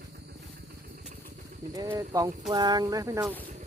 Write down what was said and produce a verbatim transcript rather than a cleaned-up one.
นี่เด้อกองฟางนะพี่น้อง